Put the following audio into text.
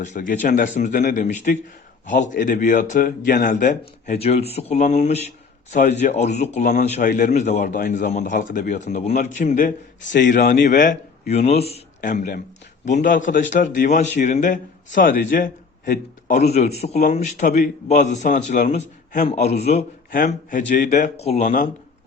Arkadaşlar, geçen dersimizde ne demiştik? Halk edebiyatı genelde hece ölçüsü kullanılmış. Sadece aruzu kullanan şairlerimiz de vardı aynı zamanda halk edebiyatında. Bunlar kimdi? Seyrani ve Yunus Emre. Bunda arkadaşlar divan şiirinde sadece aruz ölçüsü kullanılmış. Tabi bazı sanatçılarımız hem aruzu hem heceyi de kullanan